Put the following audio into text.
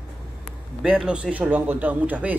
Verlos, ellos lo han contado muchas veces.